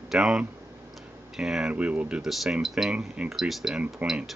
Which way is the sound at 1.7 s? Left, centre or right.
Centre.